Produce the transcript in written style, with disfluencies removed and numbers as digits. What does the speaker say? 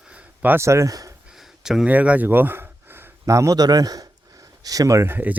밭을 정리해 가지고 나무들을 심을 예정.